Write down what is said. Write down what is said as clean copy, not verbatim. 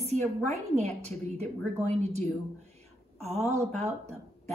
See a writing activity that we're going to do all about the